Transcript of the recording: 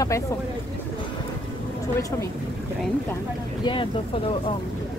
Pesos. Too rich for me. 30. Yeah, for the.